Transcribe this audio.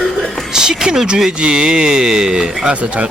치킨을 줘야지. 알았어, 잘.